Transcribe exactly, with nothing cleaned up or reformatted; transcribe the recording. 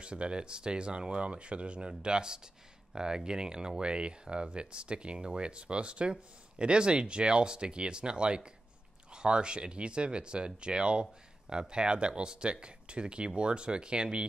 So that it stays on well. Make sure there's no dust uh, getting in the way of it sticking the way it's supposed to. It is a gel sticky. It's not like harsh adhesive. It's a gel uh, pad that will stick to the keyboard, so it can be